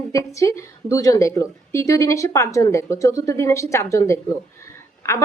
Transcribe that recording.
দেখছি দুজন দেখলো, তৃতীয় দিন এসে পাঁচজন দেখলো, চতুর্থ দিন এসে চারজন দেখলো। আবার।